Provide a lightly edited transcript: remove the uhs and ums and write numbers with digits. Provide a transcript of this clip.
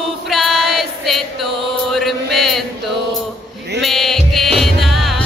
Sufra este tormento, me queda.